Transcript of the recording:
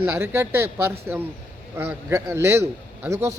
అరికట్టే పరిస్థితి లేదు. అందుకోసం.